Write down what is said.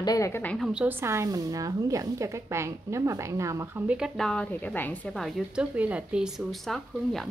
Đây là cái bảng thông số size mình hướng dẫn cho các bạn. Nếu mà bạn nào mà không biết cách đo thì các bạn sẽ vào YouTube ghi là Tisu Shop hướng dẫn.